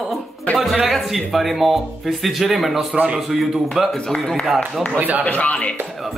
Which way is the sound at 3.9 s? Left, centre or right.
Centre.